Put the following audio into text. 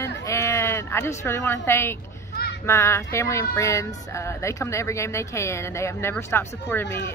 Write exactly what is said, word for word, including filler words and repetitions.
And I just really want to thank my family and friends. Uh, they come to every game they can, and they have never stopped supporting me.